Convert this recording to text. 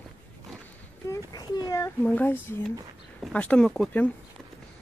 Магазин. А что мы купим?